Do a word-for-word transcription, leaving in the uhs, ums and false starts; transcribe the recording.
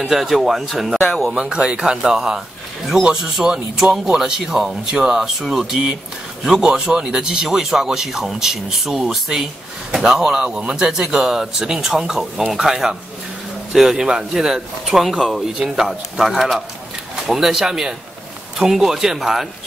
现在就完成了。现在我们可以看到哈，如果是说你装过了系统，就要输入 D；如果说你的机器未刷过系统，请输入 C。然后呢，我们在这个指令窗口，我们看一下这个平板，现在窗口已经打打开了。我们在下面通过键盘。